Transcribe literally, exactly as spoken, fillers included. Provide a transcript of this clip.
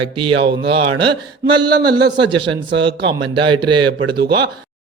ചെയ്യാവുന്നതാണ്. നല്ല നല്ല സജഷൻസ് കമന്റായിട്ട് രേഖപ്പെടുത്തുക.